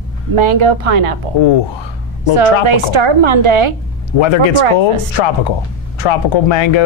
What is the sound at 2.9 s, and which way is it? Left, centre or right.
Speech, right.